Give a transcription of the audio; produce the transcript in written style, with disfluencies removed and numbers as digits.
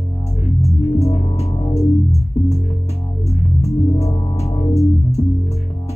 (no speech)